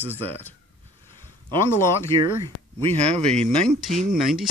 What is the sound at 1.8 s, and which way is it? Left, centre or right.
Speech, centre.